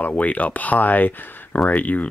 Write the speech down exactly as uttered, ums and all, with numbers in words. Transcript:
Of weight up high, right? You